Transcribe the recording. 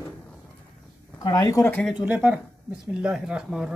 कढ़ाई को रखेंगे चूल्हे पर। बिस्मिल्लाहिर्रहमानिर्रहीम।